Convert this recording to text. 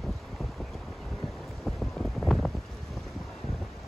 (no speech)